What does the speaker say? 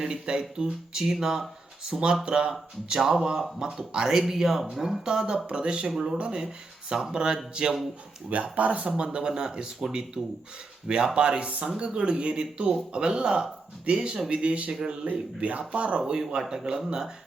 ನಡೀತಾ ಇತ್ತು. China, Sumatra, Java ಮತ್ತು ಅರೇಬಿಯಾ ಮುಂತಾದ ಪ್ರದೇಶಗಳೊಡನೆ ಸಾಮ್ರಾಜ್ಯವು ವ್ಯಾಪಾರ ಸಂಬಂಧವನ್ನು ಇರಿಸ್ಕೊಂಡಿತ್ತು. ವ್ಯಾಪಾರಿ ಸಂಘಗಳು ಏನಿತ್ತು ಅವೆಲ್ಲ ದೇಶ ವಿದೇಶಗಳಲ್ಲಿ ವ್ಯಾಪಾರ ವಹಿವಾಟುಗಳನ್ನು.